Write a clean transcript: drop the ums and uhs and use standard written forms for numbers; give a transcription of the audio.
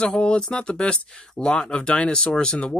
As a whole, it's not the best lot of dinosaurs in the world.